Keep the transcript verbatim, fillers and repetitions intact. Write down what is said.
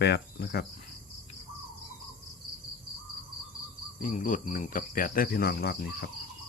แปดนะครับ วิ่งรูดหนึ่งกับแปดได้พี่น้องรอบนี้ครับ